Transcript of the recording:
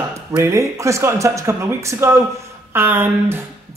Really, Chris got in touch a couple of weeks ago and